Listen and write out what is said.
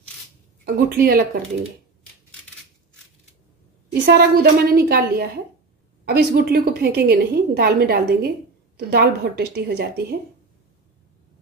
और गुठली अलग कर देंगे। ये सारा गूदा मैंने निकाल लिया है। अब इस गुठली को फेंकेंगे नहीं, दाल में डाल देंगे तो दाल बहुत टेस्टी हो जाती है।